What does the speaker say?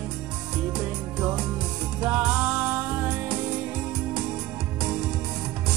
ที่เป็นคนสุดท้าย